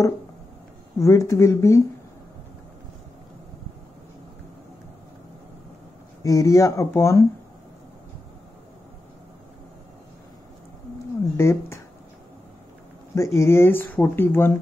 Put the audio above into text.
Width will be area upon depth. The area is 41.